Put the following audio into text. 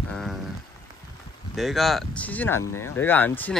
내가 치진 않네요. 내가 안 치네.